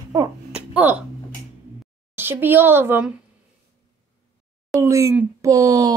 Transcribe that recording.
Oh. Should be all of them. Bowling ball.